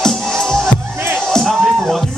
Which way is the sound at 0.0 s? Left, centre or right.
Centre.